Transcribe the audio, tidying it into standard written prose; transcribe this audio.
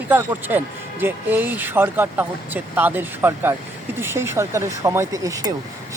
স্বীকার করছেন যে এই সরকারটা হচ্ছে তাদের সরকার, কিন্তু সেই সরকারের সময়তে এসেও।